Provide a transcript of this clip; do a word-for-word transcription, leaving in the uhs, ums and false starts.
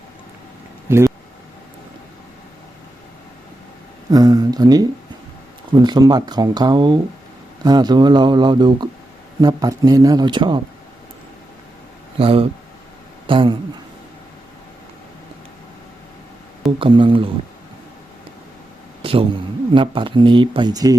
หรือ อตอนนี้ คุณสมบัติของเขา ถ้าสมมติเราเราดู หน้าปัดนี้นะเราชอบ เรา ตั้ง กำลังโหลด ส่งหน้าปัดนี้ไปที่